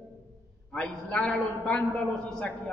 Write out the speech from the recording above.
Aislar a los vándalos y saqueadores.